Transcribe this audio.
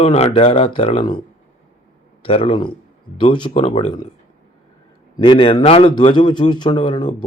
నా డేరా తెరలను దోచుకొనబడి ఉన్నవి. నేను ఎన్నాళ్ళు ధ్వజము చూచుండవలను?